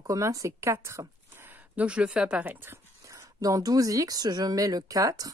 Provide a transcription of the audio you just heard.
Commun, c'est 4. Donc, je le fais apparaître. Dans 12x, je mets le 4.